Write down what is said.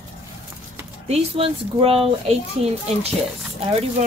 These ones grow 18 inches. I already wrote